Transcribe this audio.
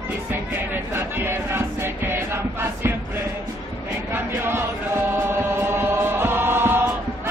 Dicen que en esta tierra se quedan pa' siempre, en cambio otros.